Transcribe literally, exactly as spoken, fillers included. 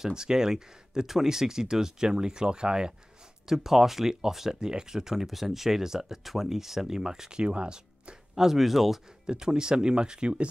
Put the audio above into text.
Scaling, the twenty sixty does generally clock higher to partially offset the extra twenty percent shaders that the twenty seventy Max-Q has. As a result, the twenty seventy Max-Q is